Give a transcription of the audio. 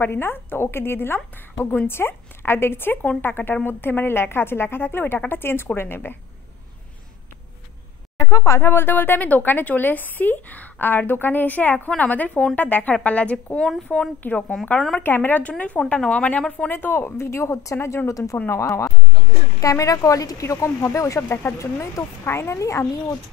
পারি না, তো ওকে দিয়ে দিলাম, ও গুনছে আর দেখছে কোন টাকাটার মধ্যে মানে লেখা আছে, লেখা থাকলে ওই টাকাটা চেঞ্জ করে নেবে। দেখো কথা বলতে বলতে আমি দোকানে চলে এসেছি। আর দোকানে এসে এখন আমাদের ফোনটা দেখার পালা যে কোন ফোন কীরকম, কারণ আমার ক্যামেরার জন্যই ফোনটা নেওয়া, মানে আমার ফোনে তো ভিডিও হচ্ছে না, জন্য নতুন ফোন নেওয়া, ক্যামেরা কোয়ালিটি কীরকম হবে ওইসব দেখার জন্যই। তো ফাইনালি আমি